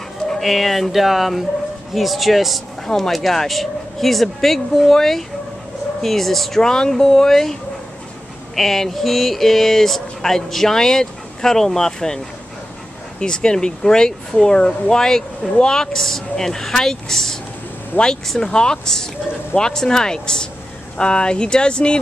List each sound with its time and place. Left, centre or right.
0.3 s speech: centre
8.5 s speech: centre
13.2 s speech: centre